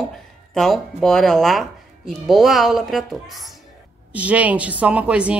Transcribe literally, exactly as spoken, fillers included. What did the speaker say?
Então, bora lá e boa aula para todos. Gente, só uma coisinha.